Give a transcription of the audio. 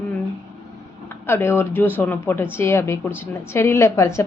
அப்படியே ஒரு ஜூஸ் ஒன்று போட்டு வச்சு அப்படியே குடிச்சிருந்தேன். செடியில் பறித்த.